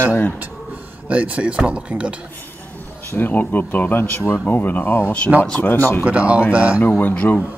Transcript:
It's not looking good. She didn't look good though. Then she weren't moving at all, was she? Not good at all there. I knew when Drew